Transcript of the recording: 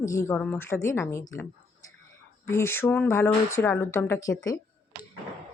ঘি গরম মশলা দিয়ে নামিয়ে দিলাম। ভীষণ ভালো হয়েছিল আলুর দমটা খেতে।